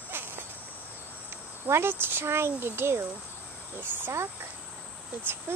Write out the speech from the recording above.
What it's trying to do is suck its food.